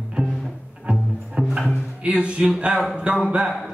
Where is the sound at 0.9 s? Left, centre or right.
Centre.